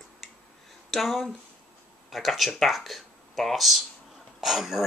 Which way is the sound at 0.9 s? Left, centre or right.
Centre.